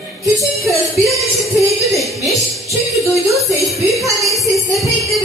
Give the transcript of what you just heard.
Küçük kız bir an için tereddüt etmiş, çünkü duyduğu ses büyük annenin sesine pek de